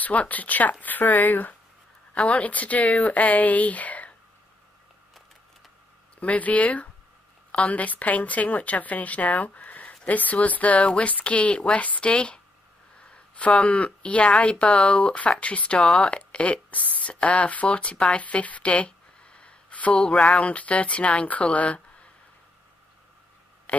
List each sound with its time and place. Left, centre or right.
0.0 s speech: left
6.1 s speech: left
13.0 s a sound: left
13.6 s speech: left
15.9 s speech: centre
16.2 s speech: left
23.7 s speech: left